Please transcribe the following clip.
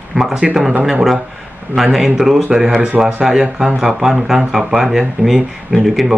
Makasih teman-teman yang udah nanyain terus dari hari Selasa ya, Kang kapan, Kang kapan ya. Ini nunjukin bahwa